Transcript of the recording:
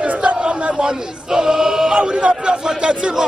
State government money. Why would you not pay us for 13 months?